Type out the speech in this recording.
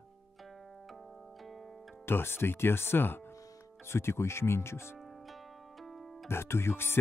Tas tai tiesa, sutiko išminčius. Bet tu juk